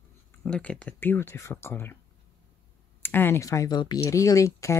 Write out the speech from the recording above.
Look at that beautiful color. And if I will be really